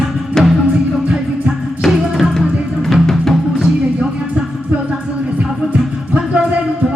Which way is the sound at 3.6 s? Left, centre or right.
Centre.